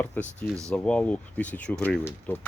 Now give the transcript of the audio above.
Вартості завалу в 1000 гривень. Тобто